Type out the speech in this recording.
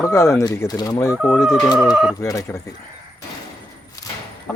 കൊടുക്കാതെ ഒന്നും ഇരിക്കത്തില്ല. നമ്മൾ ഈ കോഴി തീറ്റയും കൂടെ കൊടുക്കുക ഇടയ്ക്കിടയ്ക്ക്.